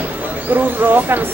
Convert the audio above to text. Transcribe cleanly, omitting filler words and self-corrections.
Cruz Roja nos